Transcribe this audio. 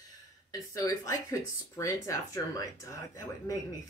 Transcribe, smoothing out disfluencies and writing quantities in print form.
And so if I could sprint after my dog, that would make me